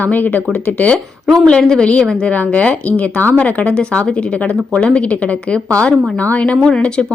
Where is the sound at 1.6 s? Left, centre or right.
Centre.